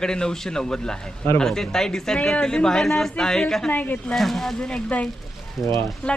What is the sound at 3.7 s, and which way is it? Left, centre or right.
Speech, left.